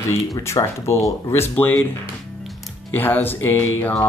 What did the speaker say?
The retractable wrist blade. He has a